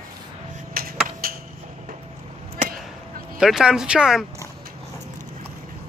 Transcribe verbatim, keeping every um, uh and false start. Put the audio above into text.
Third time's a charm.